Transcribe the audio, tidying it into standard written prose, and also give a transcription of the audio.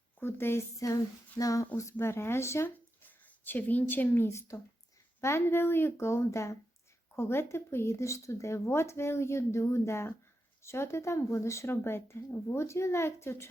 Кудись на узбережжя чи в інше місто. When will you go there? Коли ти поїдеш туди? What will you do there? Що ти там будеш робити? Would you like to